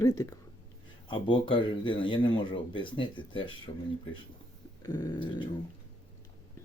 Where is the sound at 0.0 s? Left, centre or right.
Centre.